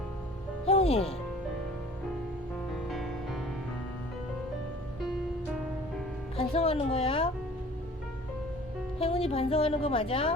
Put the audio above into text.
행운이. 반성하는 거야? 행운이 반성하는 거 맞아?